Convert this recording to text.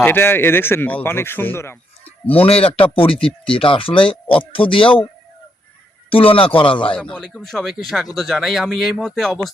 এটা দেখছেন ফল ধরছে। অনেক সুন্দর আম। মনের একটা পরিতৃপ্তি, এটা আসলে অর্থ দিয়েও তুলনা করা যায় না। আসসালামু আলাইকুম, সবাইকে স্বাগত জানাই। আমি এই মুহূর্তে অবস্থান